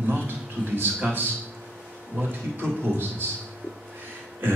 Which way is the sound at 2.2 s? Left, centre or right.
Right.